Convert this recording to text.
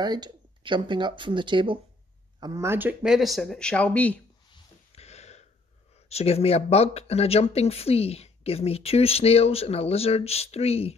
Jumping up from the table. "A magic medicine it shall be. So give me a bug and a jumping flea. Give me two snails and a lizard's three.